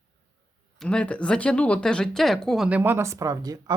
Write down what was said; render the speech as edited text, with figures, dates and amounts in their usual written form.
Знаєте, затягнуло те життя, якого нема насправді. А